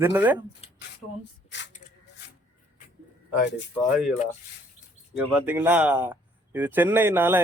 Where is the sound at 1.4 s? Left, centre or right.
Left.